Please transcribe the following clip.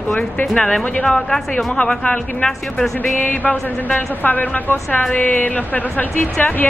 Este. Nada, hemos llegado a casa y vamos a bajar al gimnasio, pero siempre y Pau se han sentado en el sofá a ver una cosa de los perros salchicha y